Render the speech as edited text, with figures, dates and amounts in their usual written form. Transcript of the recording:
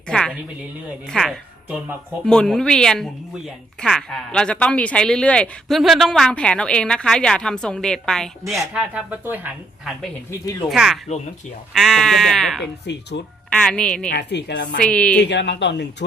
ปลูกอันนี้ไปเรื่อยๆเรื่อยๆจนมาครบ หมุนเวียน หมุนเวียน ค่ะ เราจะต้องมีใช้เรื่อยๆ เพื่อนๆต้องวางแผนเอาเองนะคะ อย่าทำส่งเดชไป เนี่ยถ้าป้าตุ้ยหันไปเห็นที่โรง ค่ะ โรงน้ำเขียว ผมจะแบ่งไว้เป็น4ชุด นี่นี่ 4กะละมัง สี่ 4กะละมังต่อ1ชุด